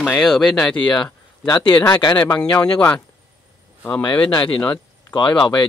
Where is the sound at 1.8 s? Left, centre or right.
Left.